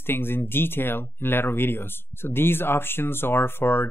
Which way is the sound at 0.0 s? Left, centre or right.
Left.